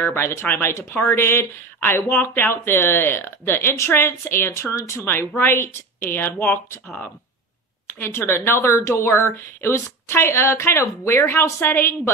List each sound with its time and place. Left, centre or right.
0.1 s a woman's voice: left
8.0 s a woman's voice: left